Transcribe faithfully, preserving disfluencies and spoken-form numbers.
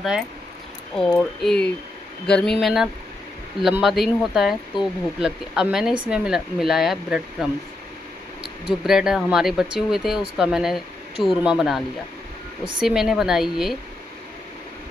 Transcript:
है। और ये गर्मी में ना लंबा दिन होता है तो भूख लगती है। अब मैंने इसमें मिला मिलाया ब्रेड क्रम्स, जो ब्रेड हमारे बचे हुए थे उसका मैंने चूरमा बना लिया, उससे मैंने बनाई ये।